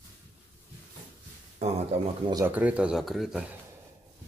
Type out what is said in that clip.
А, там окно закрыто, закрыто.